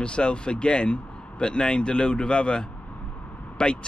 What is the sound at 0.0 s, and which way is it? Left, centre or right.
Speech, left.